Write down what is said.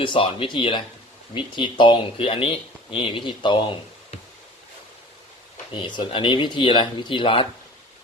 คือสอนวิธีอะไร วิธีตรงคืออันนี้นี่วิธีตรง นี่ส่วนอันนี้วิธีอะไรวิธีลัด